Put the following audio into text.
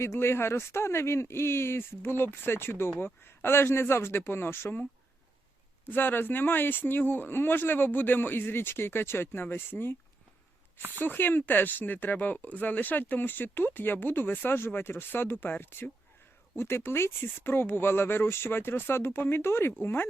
Відлига, розтане він, і було б все чудово. Але ж не завжди по-нашому. Зараз немає снігу, можливо, будемо із річки й качати навесні. Сухим теж не треба залишати, тому що тут я буду висаджувати розсаду перцю. У теплиці спробувала вирощувати розсаду помідорів, у мене